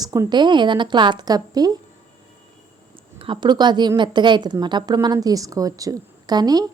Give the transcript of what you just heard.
తీసుకుంటే ఏదైనా క్లాత్ కప్పి అప్పుడు అది మెత్తగా అవుతుంది అన్నమాట. అప్పుడు మనం తీసుకోవచ్చు. కానీ.